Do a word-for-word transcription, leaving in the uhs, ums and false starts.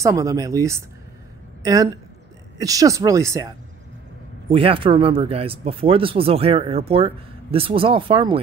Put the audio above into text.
Some of them at least. And it's just really sad. We have to remember, guys, before this was O'Hare Airport, this was all farmland.